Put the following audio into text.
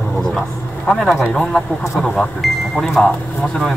します。カメラがいろんなこう角度があってですね、これ今面白い。